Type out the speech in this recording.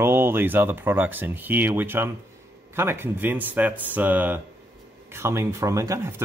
All these other products in here, which I'm kind of convinced that's coming from. I'm going to have to